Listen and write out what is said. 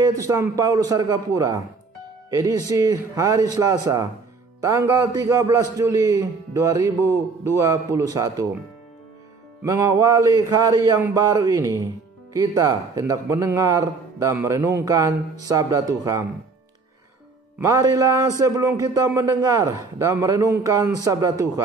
Utusan Paulus Argapura, edisi hari Selasa, tanggal 13 Juli 2021. Mengawali hari yang baru ini, kita hendak mendengar dan merenungkan sabda Tuhan. Marilah sebelum kita mendengar dan merenungkan sabda Tuhan,